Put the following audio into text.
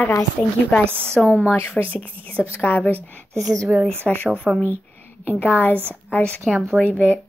Guys, thank you guys so much for 60 subscribers. This is really special for me. And guys, I just can't believe it.